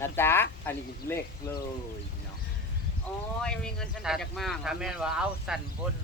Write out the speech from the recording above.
นะจ๊ะ อันนี้เหล็กเลยเนาะ โอ้ย มีเงินฉันก็อยากมาก ถ้าแม่นว่าเอาสั้นบน